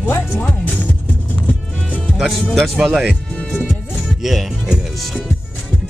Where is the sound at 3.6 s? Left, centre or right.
Centre.